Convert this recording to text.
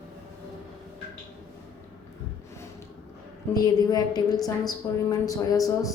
দিয়ে দিব 1 টেবিল চামচ পরিমাণ সয়া সস।